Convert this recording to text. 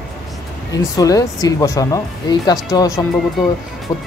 ইনসোলে seal বসানো। এই কাজটা সম্ভবত।